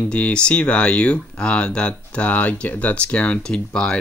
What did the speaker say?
The C value that's guaranteed by